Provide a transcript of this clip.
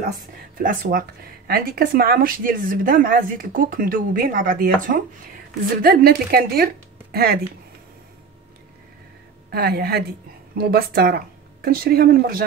في الأسواق. عندي كاس مع مرش ديال الزبدة مع زيت الكوك مذوبين مع بعضياتهم. الزبدة البنات اللي كندير هذه، ها هي هذه مبستره، كنشريها من مرجان.